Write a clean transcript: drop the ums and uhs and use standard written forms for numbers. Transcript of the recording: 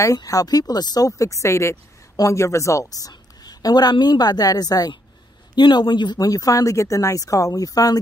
How people are so fixated on your results. And what I mean by that is, like, when you finally get the nice car, when you finally